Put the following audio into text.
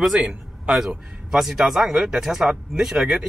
Übersehen. Also, was ich da sagen will, der Tesla hat nicht reagiert.